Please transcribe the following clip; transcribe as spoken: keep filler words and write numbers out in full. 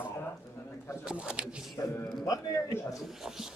Money!